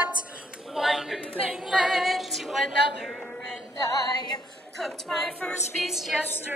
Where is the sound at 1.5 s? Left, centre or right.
Centre.